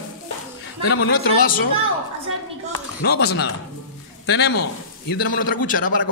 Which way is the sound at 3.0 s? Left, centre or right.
Left.